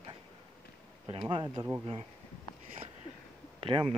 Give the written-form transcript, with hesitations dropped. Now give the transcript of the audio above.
Прямая дорога. Прямо.